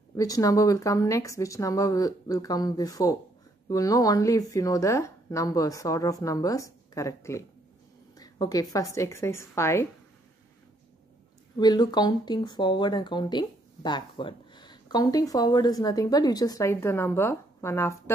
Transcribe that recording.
Which number will come next, which number will come before. You will know only if you know the numbers, order of numbers correctly. Okay, first exercise 5. We'll do counting forward and counting backward. Counting forward is nothing but you just write the number one after.